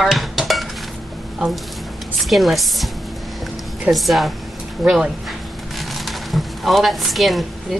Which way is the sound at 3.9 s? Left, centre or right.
Centre.